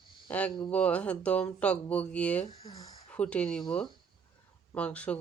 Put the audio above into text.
একদম টকবগিয়ে ফুটে নিব মাংস।